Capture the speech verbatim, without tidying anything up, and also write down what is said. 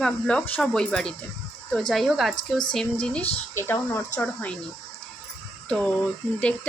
Blog সব ওই বাড়িতে। তো যাই হোক, আজকেও সেম জিনিস, এটাও নড়চড় হয়নি। তো দেখতে।